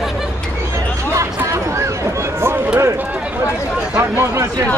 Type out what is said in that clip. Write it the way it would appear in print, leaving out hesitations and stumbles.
Dobry. Tak można się.